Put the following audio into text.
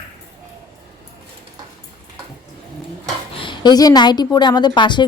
এই যে নাইটি পরে আমাদের পাশের